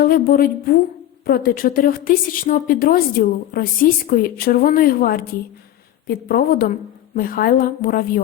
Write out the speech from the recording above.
Боротьбу проти 4000-го підрозділу російської Червоної гвардії під проводом Михайла Муравйова.